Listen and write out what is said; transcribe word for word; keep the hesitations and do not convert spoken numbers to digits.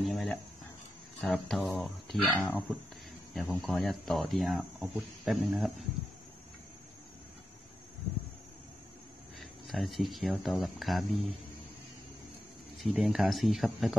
นี้ไว้แล้ว สำหรับต่อ ที อาร์ output เดี๋ยวผมขออนุญาตต่อ ที อาร์ output แป๊บนึงนะครับ สายสีเขียวต่อกับขา B สีแดงขา C ครับแล้วก็